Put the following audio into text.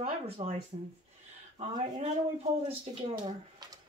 Driver's license. All right, and how do we pull this together?